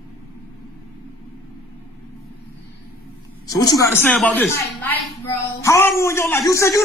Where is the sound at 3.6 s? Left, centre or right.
Centre.